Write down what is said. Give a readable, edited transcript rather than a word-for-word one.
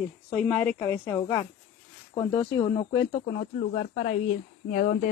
Soy madre cabeza de hogar, con dos hijos, no cuento con otro lugar para vivir, ni a dónde.